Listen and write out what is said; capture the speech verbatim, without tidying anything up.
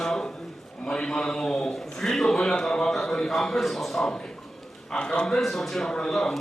మరి మనము ఫీల్డ్ పోయిన తర్వాత కొన్ని కంప్లైంట్స్ వస్తూ ఉంటాయి. ఆ కంప్లైంట్స్ వచ్చినప్పుడల్లా.